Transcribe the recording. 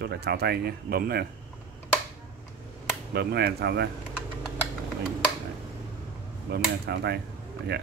Chốt để tháo tay nhé, bấm này, bấm này tháo ra. Đấy. Bấm này tháo tay. Đấy.